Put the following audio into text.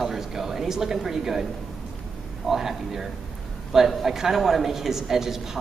Colors go, and he's looking pretty good, all happy there. But I kind of want to make his edges pop.